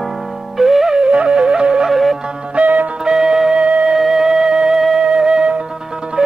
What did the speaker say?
(no speech)